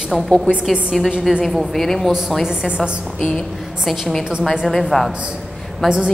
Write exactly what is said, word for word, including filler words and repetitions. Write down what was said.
Um pouco esquecido de desenvolver emoções e sensações e sentimentos mais elevados. Mas os